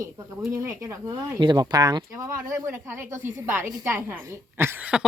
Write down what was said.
ก็บ่มีหยังแลกเจ้าดอกเฮ้ย มีแต่หมากพาง อย่ามาว่าเลยมื้อราคาเลขตัว40 บาทได้กระจายหาย